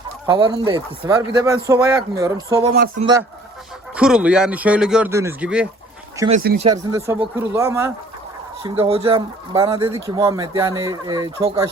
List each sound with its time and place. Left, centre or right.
0.3 s speech: centre
3.9 s speech: centre
6.1 s speech: right
8.6 s speech: right